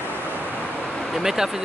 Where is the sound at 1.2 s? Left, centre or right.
Centre.